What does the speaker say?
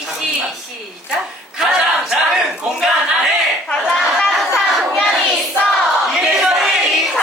시작. 가장 작은 공간 안에 가장 따뜻한 공연이 있어. 이계절이.